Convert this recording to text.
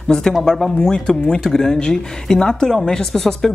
Mas eu tenho uma barba muito, muito grande e naturalmente as pessoas perguntam.